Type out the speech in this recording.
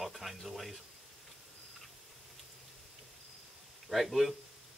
All kinds of ways. Right, Blue?